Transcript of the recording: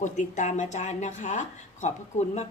กดติดตามอาจารย์นะคะ ขอบพระคุณมาก